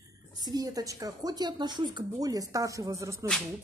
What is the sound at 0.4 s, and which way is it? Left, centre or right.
A woman's voice, centre.